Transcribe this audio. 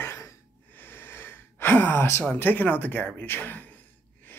So I'm taking out the garbage.